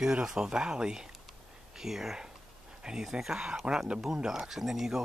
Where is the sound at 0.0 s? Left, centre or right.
Centre.